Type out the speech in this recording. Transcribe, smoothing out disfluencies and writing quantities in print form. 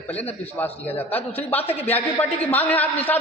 पहले न विश्वास लिया जाता है। दूसरी बात है कि वीआईपी पार्टी की मांग है आज निषाद।